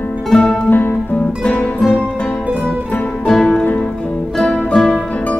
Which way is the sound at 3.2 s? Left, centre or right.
Centre.